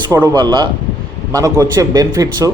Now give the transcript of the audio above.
చేసుకోవడం వల్ల మనకు వచ్చే బెనిఫిట్స్.